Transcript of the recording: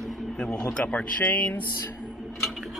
Then we'll hook up our chains.